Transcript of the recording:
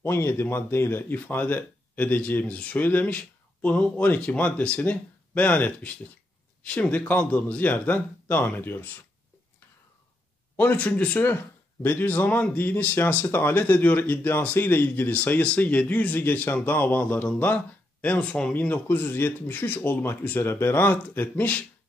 17 maddeyle ifade edeceğimizi söylemiş. Bunun 12 maddesini beyan etmiştik. Şimdi kaldığımız yerden devam ediyoruz. 13.sü Bediüzzaman dini siyasete alet ediyor iddiası ile ilgili sayısı 700'ü geçen davalarında en son 1973 olmak üzere beraat etmiş.